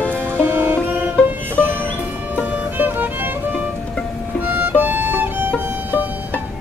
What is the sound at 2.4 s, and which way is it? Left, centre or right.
Music, right.